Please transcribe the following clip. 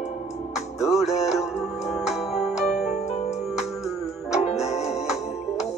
തുടരും.